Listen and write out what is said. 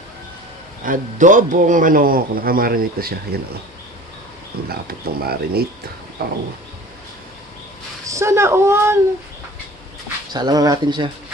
Adobong manok. Nakamarinate na siya. Ayan o. Ang lapot ng marinate. Wow. Sana all! Salang na natin siya.